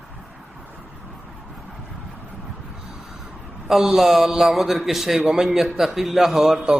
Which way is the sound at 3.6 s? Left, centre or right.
Centre.